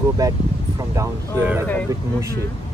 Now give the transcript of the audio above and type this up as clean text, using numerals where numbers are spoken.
Go bad from down here, like a bit mushy.